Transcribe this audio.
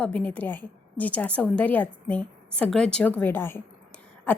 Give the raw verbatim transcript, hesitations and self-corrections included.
अभिनेत्री आहे, जिच्या सौंदर्याने सगळं जग वेडं आहे.